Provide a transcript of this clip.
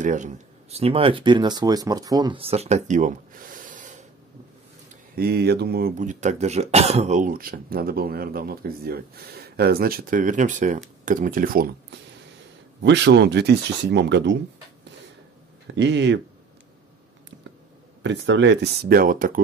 Заряжены. Снимаю теперь на свой смартфон со штативом. И я думаю, будет так даже лучше. Надо было, наверное, давно так сделать. Значит, вернемся к этому телефону. Вышел он в 2007 году и представляет из себя вот такой.